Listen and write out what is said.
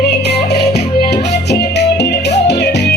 না, খোলা আছে মনের দুয়ার।